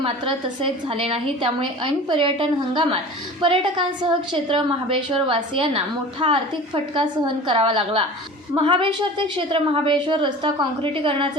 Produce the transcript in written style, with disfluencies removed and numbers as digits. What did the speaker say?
मात्र तसेच झाले नाही. त्यामुळे ऐन पर्यटन हंगामात पर्यटकांसह क्षेत्र महाबळेश्वर वासियांना मोठा आर्थिक फटका सहन करावा लागला. महाबळेश्वर ते क्षेत्र महाबळेश्वर रस्ता काँक्रिटीकरणाचे.